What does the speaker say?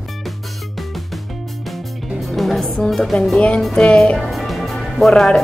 Un asunto pendiente. Borrar.